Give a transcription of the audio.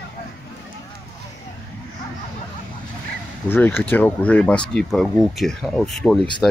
Уже и катерок, уже и морские прогулки. А вот столик стоит.